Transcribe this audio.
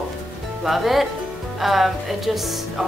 Love it. It just